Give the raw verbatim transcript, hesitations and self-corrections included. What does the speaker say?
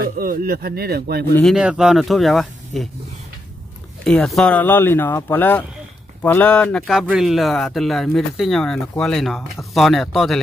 เออเลพันนี่เดี๋ยวกวน นี่เนี่ยตอนทุบยาวะเอ เอตอนลอลีเนาะปลา ปลานกาบริลอัตลามิรติญานะกวาเลยเนาะตอนเนี่ยตอเท